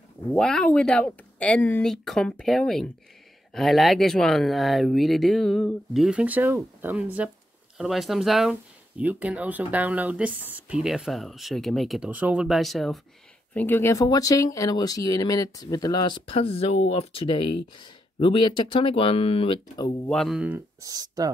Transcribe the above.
Wow, without any comparing. I like this one, I really do. Do you think so? Thumbs up, otherwise thumbs down. You can also download this PDF file so you can make it or solve it by yourself. Thank you again for watching, and I will see you in a minute with the last puzzle of today. Will be a tectonic one with a 1 star.